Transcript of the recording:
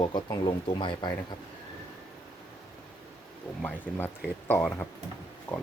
ก็ต้องลงตัวใหม่ไปนะครับ ตัวใหม่ขึ้นมา test ต่อนะครับ ก่อน